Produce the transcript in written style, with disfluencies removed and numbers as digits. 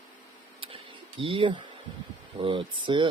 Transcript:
І це.